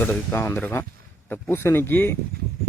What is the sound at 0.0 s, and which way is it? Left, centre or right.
Speech, left.